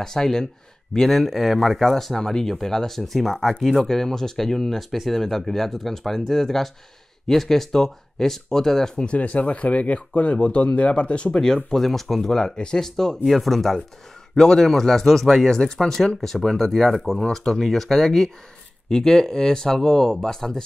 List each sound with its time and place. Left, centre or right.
0.0 s speech: centre
4.7 s speech: centre
9.0 s speech: left
11.3 s speech: centre
11.7 s speech: centre
12.5 s speech: left
12.8 s speech: centre